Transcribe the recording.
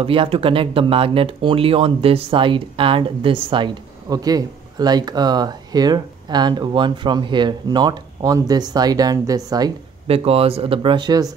We have to connect the magnet only on this side and this side, okay, like here and one from here, not on this side and this side, because the brushes